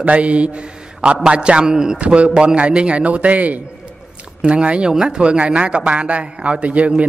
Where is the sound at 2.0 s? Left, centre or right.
Right.